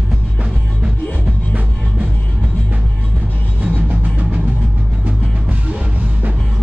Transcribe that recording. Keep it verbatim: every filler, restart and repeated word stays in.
(no speech)